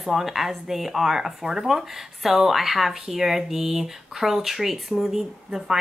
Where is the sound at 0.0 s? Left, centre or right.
Centre.